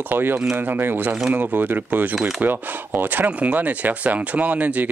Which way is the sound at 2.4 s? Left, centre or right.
Right.